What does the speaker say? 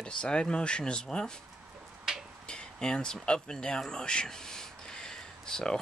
To side motion as well, and some up and down motion. So.